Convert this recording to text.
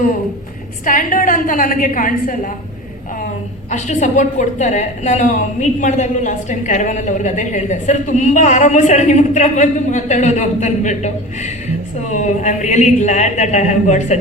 Standard ಅಂತ ನನಗೆ ಕಾಣಿಸಲ್ಲ. ಅಷ್ಟು ಸಪೋರ್ಟ್ ಕೊಡ್ತಾರೆ. ನಾನು ಮೀಟ್ ಮಾಡಿದಾಗಲೂ ಲಾಸ್ಟ್ ಟೈಮ್ ಕ್ಯಾರವಾನಲ್ಲಿ ಅವ್ರಿಗೆ ಅದೇ ಹೇಳಿದೆ, ಸರ್, ತುಂಬ ಆರಾಮು ಸರ್ ನಿಮ್ಮ ಹತ್ರ ಬಂದು ಮಾತಾಡೋದು ಅಂತ ಅಂದ್ಬಿಟ್ಟು. So I am really glad that I have got such.